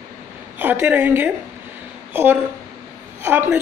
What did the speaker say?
आते रहेंगे। और आपने।